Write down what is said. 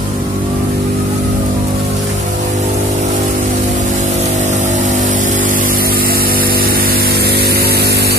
(no speech)